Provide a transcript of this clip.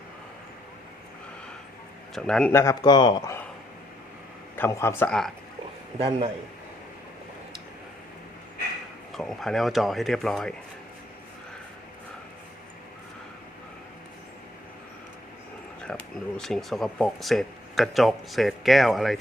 จากนั้นนะครับก็ ทำความสะอาด ด้านใน ของพาเนลจอให้เรียบร้อย ครับดูสิ่งสกปรกเศษกระจกเศษแก้วอะไร